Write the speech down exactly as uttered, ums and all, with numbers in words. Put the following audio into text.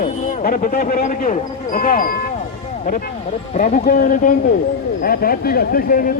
మన పిఠాపురానికి ఒక మరి మరి ప్రముఖమైనటువంటి ఆ పార్టీకి అధ్యక్షుడైన.